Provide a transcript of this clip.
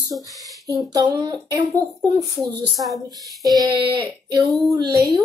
Então é um pouco confuso, sabe? Eu leio.